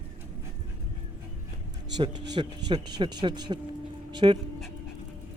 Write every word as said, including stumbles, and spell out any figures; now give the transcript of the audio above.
Sit, sit, sit, sit, sit, sit, sit.